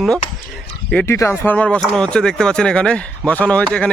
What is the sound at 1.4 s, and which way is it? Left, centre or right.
Speech, left.